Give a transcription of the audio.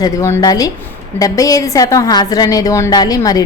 చదివి ఉండాలి. 75% హాజరు అనేది ఉండాలి. మరి.